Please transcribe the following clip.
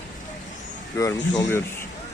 Görmüş oluyoruz.